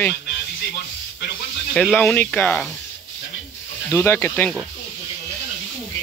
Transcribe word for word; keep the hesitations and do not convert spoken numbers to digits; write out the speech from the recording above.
Es la única duda que tengo.